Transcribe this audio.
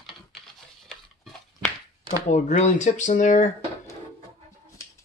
A couple of grilling tips in there.